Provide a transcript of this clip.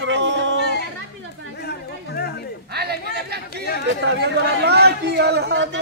Está viendo la Blanqui, Alejandro.